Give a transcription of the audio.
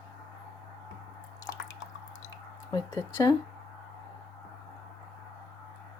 Ой, тече.